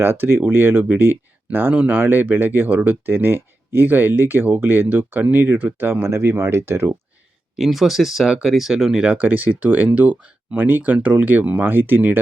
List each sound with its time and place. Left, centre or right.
0.0 s speech: right
7.5 s speech: centre
9.1 s speech: right